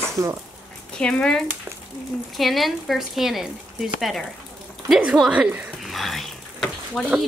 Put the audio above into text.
Cameron, Cannon versus Cannon. Who's better? This one. Mine. What are you